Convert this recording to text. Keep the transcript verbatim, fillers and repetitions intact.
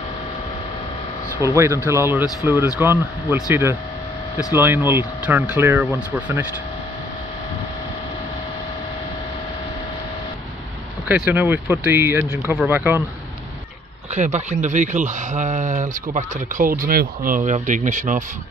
So we'll wait until all of this fluid is gone. We'll see the this line will turn clear once we're finished. Okay, so now we've put the engine cover back on. Okay, back in the vehicle. Uh, let's go back to the codes now. Oh, we have the ignition off.